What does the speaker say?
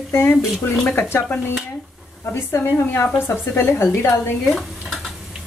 देखते हैं बिल्कुल इनमें कच्चापन नहीं है। अब इस समय हम यहाँ पर सबसे पहले हल्दी डाल देंगे।